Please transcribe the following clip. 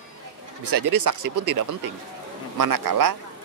Bisa jadi saksi pun tidak penting. Manakala